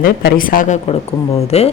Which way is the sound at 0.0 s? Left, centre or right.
Left.